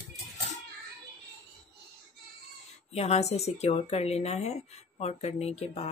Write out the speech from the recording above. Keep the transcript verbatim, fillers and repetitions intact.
यहाँ से सिक्योर कर लेना है और करने के बाद।